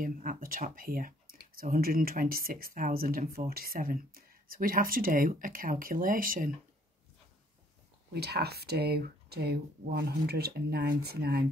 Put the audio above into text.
At the top here. So 126,047. So we'd have to do a calculation. We'd have to do 199.